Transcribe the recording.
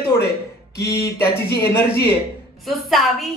तोड आहे की त्याची जी एनर्जी आहे. सो सावी.